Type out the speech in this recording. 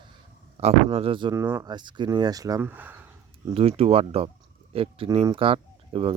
আপনাদের জন্য আজকে নিয়ে আসলাম দুইটি ওয়ার্ডরোব, একটি নিম কাঠ এবং।